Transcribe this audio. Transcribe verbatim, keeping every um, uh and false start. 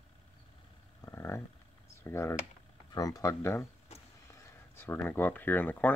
All right, so we got our drone plugged in. So we're gonna go up here in the corner.